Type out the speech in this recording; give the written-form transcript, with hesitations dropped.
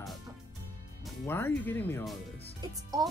Why are you getting me all this? It's all